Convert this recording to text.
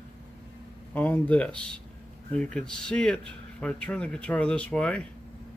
on this. Now you can see it if I turn the guitar this way.